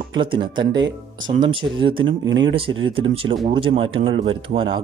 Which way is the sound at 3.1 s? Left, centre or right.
Right.